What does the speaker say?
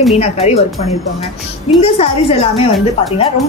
Meenakari work பண்ணியிருக்கோங்க. இந்த சாரீஸ் எல்லாமே வந்து பார்த்தீங்கன்னா ரொம்ப